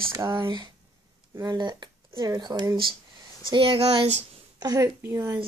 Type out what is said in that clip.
Sky, Moloch, 0 coins. So yeah guys, I hope you guys